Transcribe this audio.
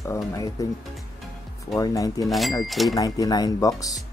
I think 499 or 399 bucks.